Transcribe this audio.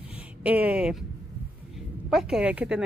Pues que hay que tener.